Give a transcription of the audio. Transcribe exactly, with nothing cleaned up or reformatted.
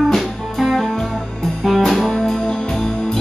(no speech)